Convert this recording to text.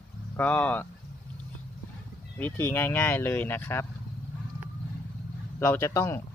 ก็ วิธีง่ายๆเลยนะครับ เราจะต้อง